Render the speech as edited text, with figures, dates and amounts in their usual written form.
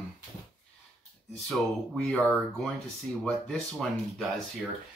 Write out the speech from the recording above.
So we are going to see what this one does here.